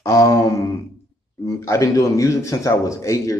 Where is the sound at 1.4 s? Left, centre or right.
Left.